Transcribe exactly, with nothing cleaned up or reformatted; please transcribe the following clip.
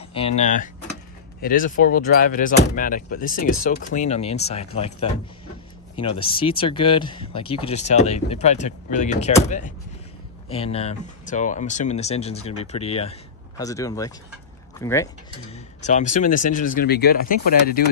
And uh, it is a four-wheel drive, it is automatic, but this thing is so clean on the inside. Like the, you know, the seats are good. Like you could just tell they, they probably took really good care of it. And uh, so I'm assuming this engine's gonna be pretty, uh, how's it doing, Blake? Doing great? Mm-hmm. So I'm assuming this engine is gonna be good. I think what I had to do